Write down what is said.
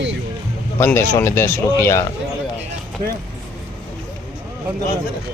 1510 રૂપિયા.